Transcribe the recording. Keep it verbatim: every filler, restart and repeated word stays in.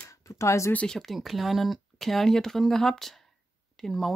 Total süß. Ich habe den kleinen Kerl hier drin gehabt. Den Maul.